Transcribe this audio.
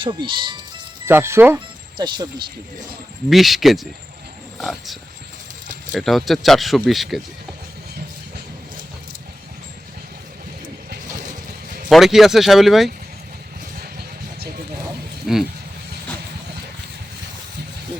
420। 400 420 KG. 20 KG. আচ্ছা, এটা হচ্ছে 420 কেজি। পরে কি আছে সাহেব আলী ভাই? আচ্ছা, এটা দেখাও। হুম।